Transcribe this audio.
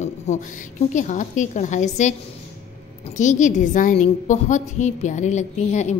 हो, क्योंकि हाथ की कढ़ाई से की गई डिज़ाइनिंग बहुत ही प्यारी लगती है।